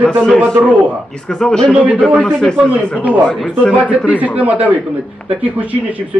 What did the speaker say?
Це нова дорога. І сказали, що ви Ми нові дороги будете на сесії за сьогодні плануємо це будувати. голосувати. Ми це не 120 тисяч підтримали. нема де виконати. Таких очільників сьогодні.